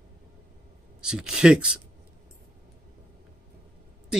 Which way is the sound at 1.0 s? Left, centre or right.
Centre.